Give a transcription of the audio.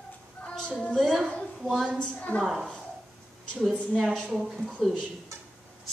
To live one's life to its natural conclusion.